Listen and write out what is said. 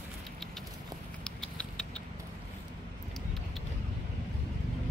(no speech)